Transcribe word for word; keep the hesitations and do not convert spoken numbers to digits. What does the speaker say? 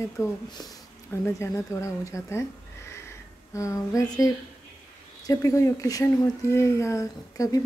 तो आना जाना थोड़ा हो जाता है। आ, वैसे जब भी कोई ओकेशन होती है या कभी।